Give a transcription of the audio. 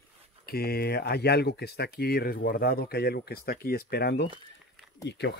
Que hay algo que está aquí resguardado, que hay algo que está aquí esperando y que ojalá.